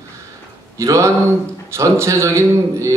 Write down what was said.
이러한 전체적인